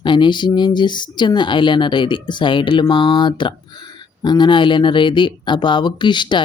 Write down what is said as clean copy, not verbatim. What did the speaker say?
അതിനുശേഷം ഞാൻ ജസ്റ്റ് ഒന്ന് ഐലൈനർ എഴുതി, സൈഡിൽ മാത്രം അങ്ങനെ ഐലൈനർ എഴുതി. അപ്പോൾ അവൾക്ക് ഇഷ്ടമായി.